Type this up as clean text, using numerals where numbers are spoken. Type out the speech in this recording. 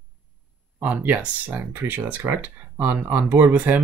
Yes, I'm pretty sure that's correct. On board with him.